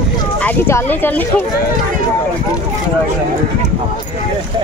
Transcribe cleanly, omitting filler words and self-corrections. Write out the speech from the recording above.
ଆଜି ଚଲେଇ ଚଲେଇ।